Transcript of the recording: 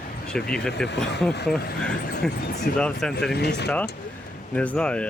Щоб їхати сюди в центр міста. Не знаю.